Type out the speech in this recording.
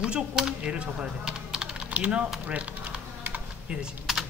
무조건 얘를 적어야 돼. inner wrap 이해되지?